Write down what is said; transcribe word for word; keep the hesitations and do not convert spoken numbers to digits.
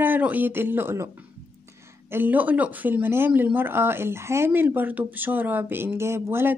رؤية اللؤلؤ. اللؤلؤ في المنام للمرأة الحامل برضو بشارة بإنجاب ولد.